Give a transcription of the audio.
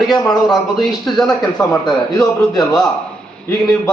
ಅಡುಗೆ ಮಾಡೋರಾಗ್ಬೋದು, ಇಷ್ಟು ಜನ ಕೆಲಸ ಮಾಡ್ತಾರೆ. ಇದು ಅಭಿವೃದ್ಧಿ ಅಲ್ವಾ? ಈಗ ನೀವು.